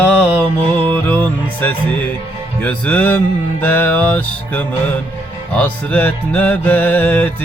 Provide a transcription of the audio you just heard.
Yağmurun sesi, gözümde aşkımın hasret nöbeti.